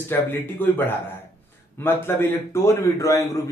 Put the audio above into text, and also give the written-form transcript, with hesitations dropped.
Stability को भी बढ़ा रहा है। मतलब electron withdrawing group.